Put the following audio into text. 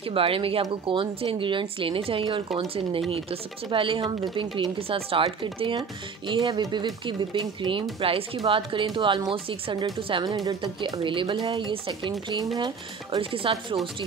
के बारे में कि आपको कौन से इंग्रेडिएंट्स लेने चाहिए और कौन से नहीं। तो सबसे पहले हम व्हिपिंग क्रीम के साथ स्टार्ट करते हैं। ये है विपी विप की whipping cream. Price की बात करें तो ऑलमोस्ट 600 टू 700 तक के अवेलेबल है। ये सेकंड क्रीम है और इसके साथ फ्रोस्टी।